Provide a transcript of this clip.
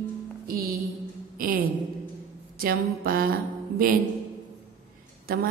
Champaben. તમારે.